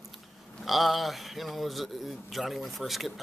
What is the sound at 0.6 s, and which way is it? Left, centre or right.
A man's voice, centre.